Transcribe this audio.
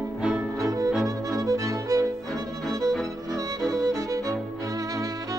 (no speech)